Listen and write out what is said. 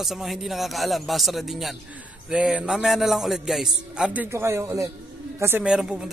Sa mga hindi nakakaalam, Basra din yan. Then, mamaya na lang ulit guys. Update ko kayo ulit. Kasi meron pupunta.